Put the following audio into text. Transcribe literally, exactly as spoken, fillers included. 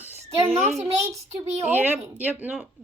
They're not made to be open. Yep, yep, no.